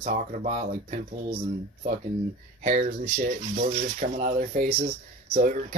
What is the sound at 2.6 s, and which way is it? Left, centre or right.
Speech, right.